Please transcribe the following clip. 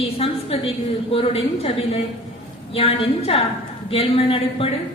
ಸಂಸ್ಕೃತಿಗ್ ಕೊರೊಡೆಂಚ ಬಿಲೆ, ಯಾನೆಂಚ ಗೆಲ್ಮೆ ನಡುಪಡು.